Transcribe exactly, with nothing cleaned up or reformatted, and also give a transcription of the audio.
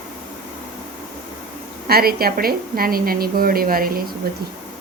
આ રીતે આપણે નાની નાની બરડી વારી લઈશું બધી.